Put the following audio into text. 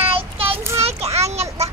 គេងហើយគេឲ្យខ្ញុំដោះ។